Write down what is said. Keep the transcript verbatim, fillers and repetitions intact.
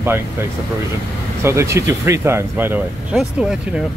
Bank takes a provision. So they cheat you three times, by the way. Just to let you know.